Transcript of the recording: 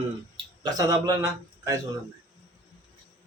घसा दाबला ना, काहीच होणार नाही.